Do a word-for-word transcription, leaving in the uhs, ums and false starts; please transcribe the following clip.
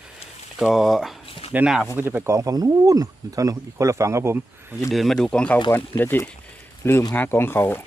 ก็ด้านหน้าผมก็จะไปกองฝั่งนู้นทางนู้นอีกคนละฝั่งครับผมผมจะเดินมาดูกองเขาก่อนเดี๋ยวจะ ลืมหากองเขา